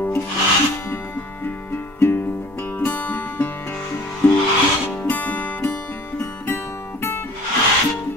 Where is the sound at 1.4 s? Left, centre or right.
Left.